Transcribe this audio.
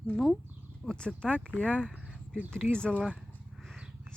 Ну, оце так я підрізала.